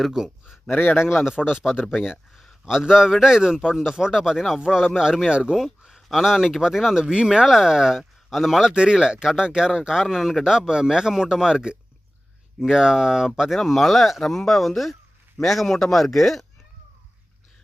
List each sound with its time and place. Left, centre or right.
0.1 s a man's voice: centre
0.7 s speech: left
1.9 s a man's voice: centre
5.5 s a man's voice: centre
8.7 s a man's voice: centre
13.6 s speech: centre